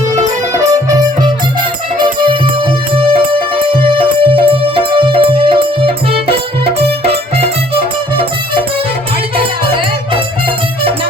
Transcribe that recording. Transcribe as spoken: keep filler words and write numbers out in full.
அடுத்ததாக.